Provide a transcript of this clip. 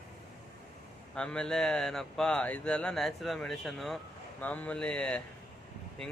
ಆಮೇಲೆ ಏನಪ್ಪ, ಇದೆಲ್ಲ ನ್ಯಾಚುರಲ್ ಮೆಡಿಸನು ಮಾಮೂಲಿ.